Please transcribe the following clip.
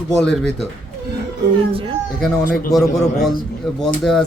বলের ভিতর এখানে অনেক বড় বড় বল বল দেওয়া।